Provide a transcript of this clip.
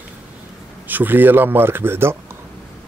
شوف ليا la marque بعدا.